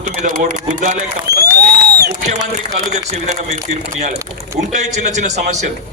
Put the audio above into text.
మీద vote గుద్దాలే compulsory. ముఖ్యమంత్రి కళ్ళు తెరిచే విధంగా మీరు తీర్పునియాలి. ఉంటాయి చిన్న చిన్న సమస్యలు.